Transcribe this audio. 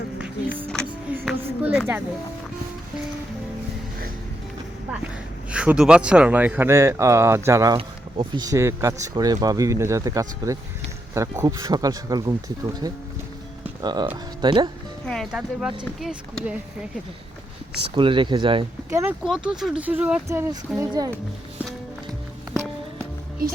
স্কুলে যাবে। শুধু বাচ্চারা না, এখানে যারা অফিসে কাজ করে বা বিভিন্ন জায়গাতে কাজ করে তারা খুব সকাল সকাল ঘুম থেকে ওঠে, তাই না? হ্যাঁ, তাদের বাচ্চাকে স্কুলে রেখে যায়। স্কুলে রেখে যায়। কেন কত ছোট ছোট বাচ্চারা স্কুলে যায়।